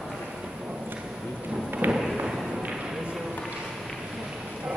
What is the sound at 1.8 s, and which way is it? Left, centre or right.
Thump, right.